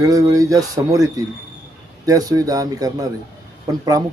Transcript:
वेळोवेळी ज्या समोर येतील त्या सुविधा आम्ही करणार आहे, पण प्रामुख्याने.